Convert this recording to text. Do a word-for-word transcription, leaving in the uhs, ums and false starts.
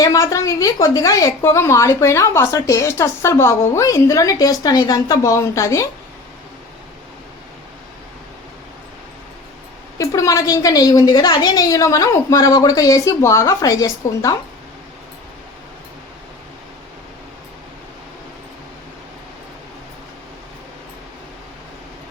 ఏమాత్రం ఇవి కొద్దిగా ఎక్కువగా మాడిపోయినా అసలు టేస్ట్ అస్సలు బాగోవు. ఇందులోనే టేస్ట్ అనేది అంతా బాగుంటుంది. ఇప్పుడు మనకి ఇంకా నెయ్యి ఉంది కదా, అదే నెయ్యిలో మనం ఉప్మా రవ్వ కూడా వేసి బాగా ఫ్రై చేసుకుందాం.